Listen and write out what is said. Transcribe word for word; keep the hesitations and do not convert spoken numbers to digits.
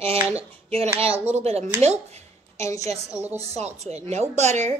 And you're gonna add a little bit of milk and just a little salt to it. No butter.